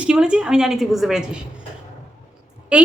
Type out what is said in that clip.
কি বলেছি? আমি জানি তুই বুঝতে পেরেছিস। এই।